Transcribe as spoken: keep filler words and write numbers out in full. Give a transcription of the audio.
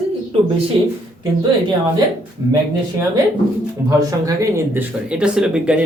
একটু বেশি, কিন্তু এটি আমাদের ম্যাগনেসিয়ামের ভর সংখ্যাকে নির্দেশ করে। এটা ছিল বিজ্ঞানী।